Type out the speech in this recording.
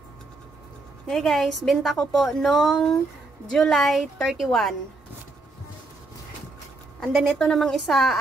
Hey guys, benta ko po nung July 31. And then ito namang isa.